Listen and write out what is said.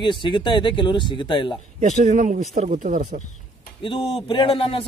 ಸಿಗ್ತಾ ಇದೆ, ಕೆಲವರು ಸಿಗ್ತಾ ಇಲ್ಲ. ಎಷ್ಟು ದಿನ ಮುಗಿಸ್ತಾರೆ ಗೊತ್ತಿದಾರೆ ಸರ್? ಇದು ಪ್ರೇರಣ ನನ್ನ.